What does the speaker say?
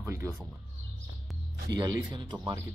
Βελτιωθούμε. Η αλήθεια είναι το marketing.